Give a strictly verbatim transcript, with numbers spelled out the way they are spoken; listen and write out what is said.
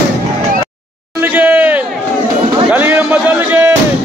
తల్లికి కలిగిరమ్మ తల్లికి.